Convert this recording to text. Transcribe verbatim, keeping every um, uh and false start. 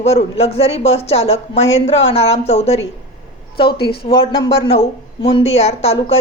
वरून लक्झरी बस चालक महेंद्र अनाराम चौधरी, चौतीस, वॉर्ड नंबर नऊ, मुंदियार, तालुका.